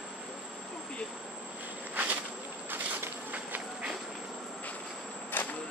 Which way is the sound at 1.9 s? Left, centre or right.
Right.